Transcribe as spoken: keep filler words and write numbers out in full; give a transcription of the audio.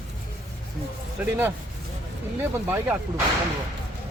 ರೆಡಿನಾ? ಇಲ್ಲೇ ಬಂದು ಬಾಯಿಗೆ ಹಾಕ್ಬಿಡು. ಬಂದು.